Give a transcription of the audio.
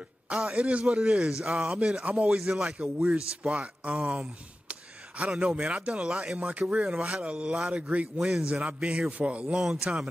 It is what it is. I'm always in like a weird spot. I don't know, man. I've done a lot in my career, and I've had a lot of great wins, and I've been here for a long time.